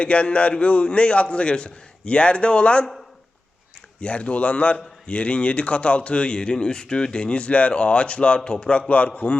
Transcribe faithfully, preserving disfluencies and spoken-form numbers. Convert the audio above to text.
Gezegenler ve ne aklınıza gelirse. Yerde olan, yerde olanlar yerin yedi kat altı, yerin üstü, denizler, ağaçlar, topraklar, kumlar.